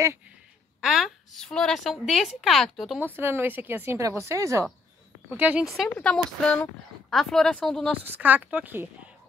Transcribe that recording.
A floração desse cacto. Eu tô mostrando esse aqui assim pra vocês, ó, porque a gente sempre tá mostrando a floração dos nossos cactos aqui.